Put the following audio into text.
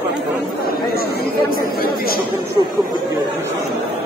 نشوفكم.